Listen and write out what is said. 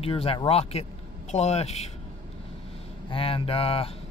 That Rocket plush, and